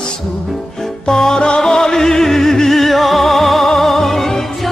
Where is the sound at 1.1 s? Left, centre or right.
Centre.